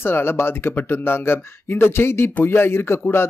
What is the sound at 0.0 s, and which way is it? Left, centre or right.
Speech, left.